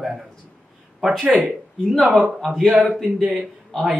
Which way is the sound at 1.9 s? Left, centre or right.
Centre.